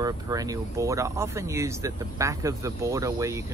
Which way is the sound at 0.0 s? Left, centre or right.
Centre.